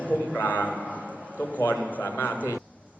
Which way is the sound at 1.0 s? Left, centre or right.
Right.